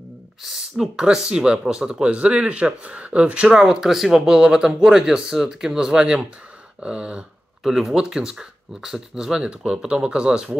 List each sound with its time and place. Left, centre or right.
0.4 s speech: centre
1.0 s speech: centre
2.0 s speech: right
6.8 s a sound: right
7.6 s speech: centre